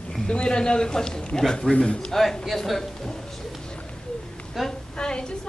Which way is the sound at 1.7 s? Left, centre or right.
Left.